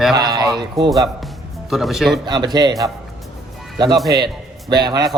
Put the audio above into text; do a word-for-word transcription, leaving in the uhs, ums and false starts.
ถ่ายคู่กับ ตุ๊ดอาปาเช่ ตุ๊ดอาปาเช่ครับ แล้วก็เพจแวร์พระนคร